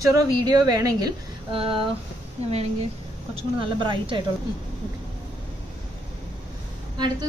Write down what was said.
പിക്ചറോ video വേണമെങ്കിൽ ഞാൻ വേണമെങ്കിൽ കുറച്ചും കൂടെ നല്ല ബ്രൈറ്റ് ആയിട്ടുള്ള. അടുത്തത്.